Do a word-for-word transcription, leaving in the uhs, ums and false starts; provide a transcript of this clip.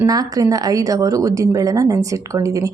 ನಾಲ್ಕರಿಂದ ಐದು ಅವರು ಉದ್ದಿನಬೇಳೆನ ನೆನೆಸಿಟ್ಕೊಂಡಿದ್ದೀನಿ.